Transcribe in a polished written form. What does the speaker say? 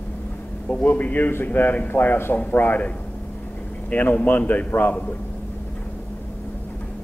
But we'll be using that in class on Friday and on Monday probably.